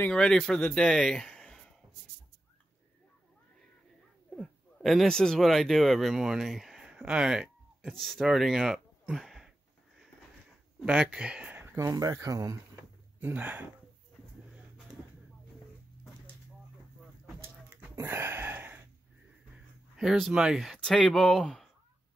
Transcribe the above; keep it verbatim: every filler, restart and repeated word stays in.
Getting ready for the day. And this is what I do every morning. All right, it's starting up. Back, going back home. Here's my table.